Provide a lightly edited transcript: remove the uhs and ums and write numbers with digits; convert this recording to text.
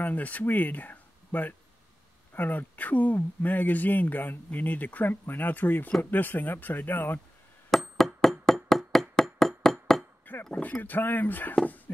On the Swede, but on a two magazine gun, you need to crimp one. That's where you flip this thing upside down. Tap a few times.